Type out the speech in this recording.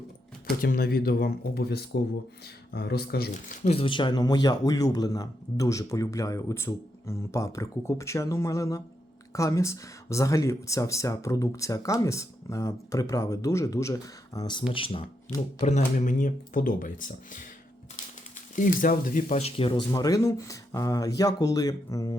Потім на відео вам обов'язково розкажу. Ну і, звичайно, моя улюблена, дуже полюбляю оцю паприку копчену мелена Каміс. Взагалі, ця вся продукція Каміс, приправи дуже-дуже смачна. Ну, принаймні, мені подобається. І взяв дві пачки розмарину. Я коли